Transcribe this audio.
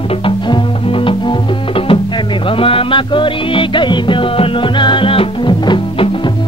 Emi bama makori gaino lunala.